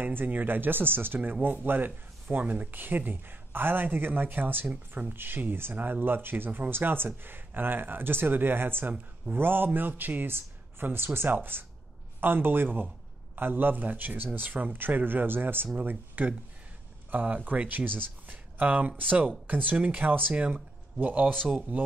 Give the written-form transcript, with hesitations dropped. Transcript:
In your digestive system, and it won't let it form in the kidney. I like to get my calcium from cheese, and I love cheese. I'm from Wisconsin, and I just the other day I had some raw milk cheese from the Swiss Alps. Unbelievable. I love that cheese, and it's from Trader Joe's. They have some really good, great cheeses. So consuming calcium will also lower